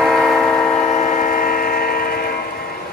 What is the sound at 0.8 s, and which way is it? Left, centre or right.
Train, left.